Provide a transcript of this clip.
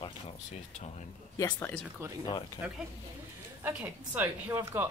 I can't see the time. Yes, that is recording now. Right, okay. Okay, so here I've got